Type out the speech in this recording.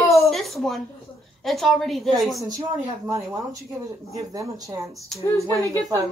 This one. It's already this one. Since you already have money, why don't you give them a chance to win the Who's gonna get the